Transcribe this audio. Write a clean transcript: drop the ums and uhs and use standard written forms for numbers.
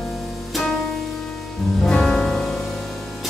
(no speech)